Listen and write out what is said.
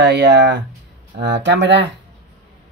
Về camera.